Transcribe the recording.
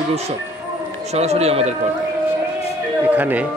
উৎসব সরাসরি আমাদের পর্দায়। এখানে।